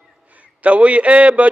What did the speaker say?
ته وی اے.